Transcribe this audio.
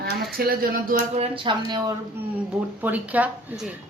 আমার ছেলের জন্য দোয়া করেন, সামনে ওর বোর্ড পরীক্ষা। জি।